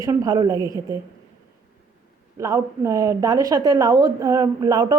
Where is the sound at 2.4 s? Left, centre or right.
Centre.